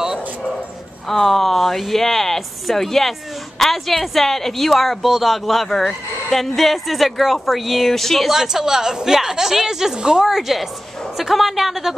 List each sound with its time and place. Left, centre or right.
1.0 s speech: centre
8.3 s a woman's voice: centre
10.3 s a woman's voice: centre